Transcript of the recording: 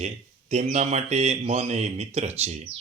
તેમના માટે મન એ મિત્ર છે.